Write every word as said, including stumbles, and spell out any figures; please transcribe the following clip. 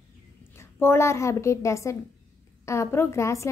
Polar habitat, dessert, அப்புறம் grassland.